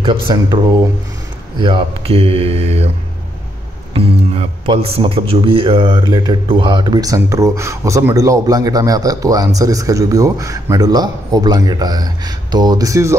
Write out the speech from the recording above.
Cup centre हो या आपके पल्स, मतलब जो भी related to heart beat centre हो, वो सब मेडुला ओब्लांगेटा में आता है। तो आंसर इसका जो भी हो मेडुला ओब्लांगेटा है। तो this is